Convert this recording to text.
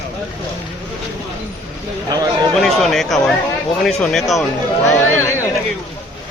1951, 1951 ભાવ છે.